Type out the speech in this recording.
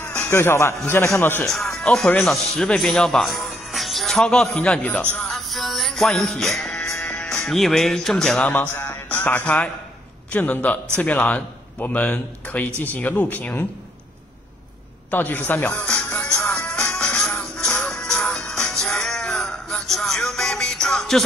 各位小伙伴，你现在看到是 OPPO Reno 10倍变焦版超高屏占比的观影体验。你以为这么简单吗？打开智能的侧边栏，我们可以进行一个录屏，倒计时3秒。这是。